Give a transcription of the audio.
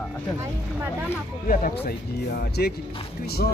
Achana. Ai, madam ako. Huyu atakusaidia. Cheki. Tuishi.